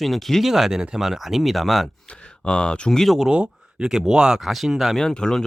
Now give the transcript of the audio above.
있는 길게 가야 되는 테마는 아닙니다만 중기적으로 이렇게 모아 가신다면 결론적으로.